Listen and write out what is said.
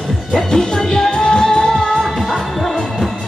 뺏지 말라.